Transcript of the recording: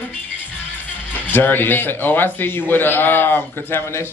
Dirty. Oh, I see you with a contamination.